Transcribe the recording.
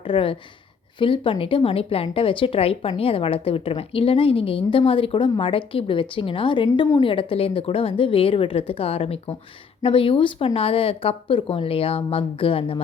வாட்டரை ஃபில் பண்ணிவிட்டு மணி பிளான்ட்டை வச்சு ட்ரை பண்ணி அதை வளர்த்து விட்டுருவேன். இல்லைனா நீங்கள் இந்த மாதிரி கூட மடக்கி இப்படி வச்சிங்கன்னா 2-3 இடத்துலேருந்து கூட வந்து வேர் விடுறதுக்கு ஆரம்பிக்கும். நம்ம யூஸ் பண்ணாத கப் இருக்கும் இல்லையா, மக்கு, அந்த மாதிரி.